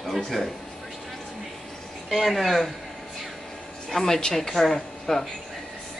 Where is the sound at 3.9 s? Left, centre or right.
Centre.